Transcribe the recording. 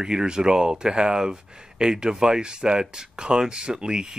Heaters at all, to have a device that constantly